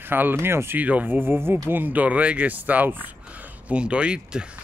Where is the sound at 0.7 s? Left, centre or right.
Right.